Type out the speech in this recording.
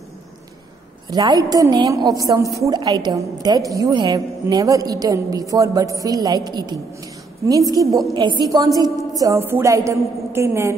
Write the name of some food item that you have never eaten before but feel like eating. Means कि ऐसी कौन सी food item के